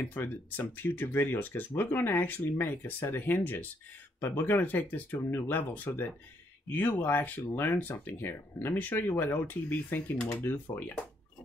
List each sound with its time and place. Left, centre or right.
0.0 s speech: left